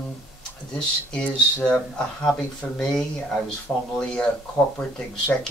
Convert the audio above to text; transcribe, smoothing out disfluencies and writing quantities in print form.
This is a hobby for me. I was formerly a corporate executive.